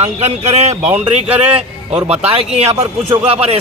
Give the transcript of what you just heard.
अंकन करें, बाउंड्री करें और बताएं कि यहाँ पर कुछ होगा। पर।